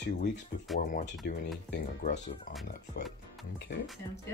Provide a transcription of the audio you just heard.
2 weeks before I want to do anything aggressive on that foot. Okay? Sounds good.